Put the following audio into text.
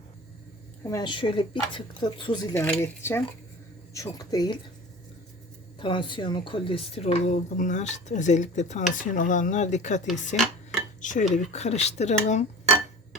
Hemen şöyle bir tık da tuz ilave edeceğim. Çok değil. Tansiyonu, kolesterolü bunlar. Özellikle tansiyon olanlar dikkat etsin. Şöyle bir karıştıralım.